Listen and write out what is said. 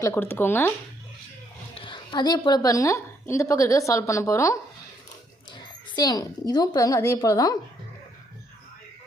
கொடுத்துக்கோங்க. அதே போல் பாருங்கள், இந்த பக்கம் இருக்கிறத சால்வ் பண்ண போகிறோம். சேம் இதுவும் பாருங்கள், அதே போல் தான்.